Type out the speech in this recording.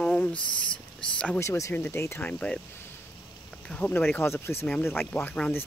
Homes. I wish it was here in the daytime, but I hope nobody calls the police on me. I'm just like walk around this.